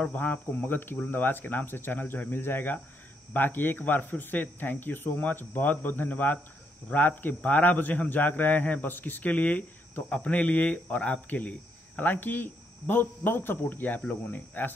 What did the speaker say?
और वहाँ आपको मगध की बुलंद आवाज़ के नाम से चैनल जो है मिल जाएगा। बाकी एक बार फिर से thank you so much, बहुत बहुत धन्यवाद। रात के 12 बजे हम जाग रहे हैं, बस किसके लिए? तो अपने लिए और आपके लिए। हालांकि बहुत बहुत सपोर्ट किया आप लोगों ने, ऐसा।